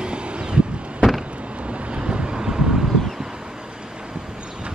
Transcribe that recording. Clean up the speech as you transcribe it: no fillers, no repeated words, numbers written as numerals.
(no speech)